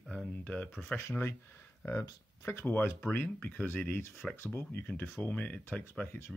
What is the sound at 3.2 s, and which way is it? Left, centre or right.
Speech, left.